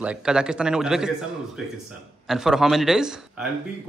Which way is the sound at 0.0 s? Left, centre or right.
Centre.